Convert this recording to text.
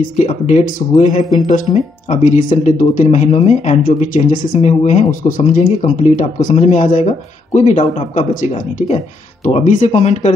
इसके अपडेट्स हुए हैं पिंटरेस्ट में अभी रिसेंटली 2-3 महीनों में, एंड जो भी चेंजेस इसमें हुए हैं उसको समझेंगे, कंप्लीट आपको समझ में आ जाएगा, कोई भी डाउट आपका बचेगा नहीं, ठीक है। तो अभी से कमेंट कर।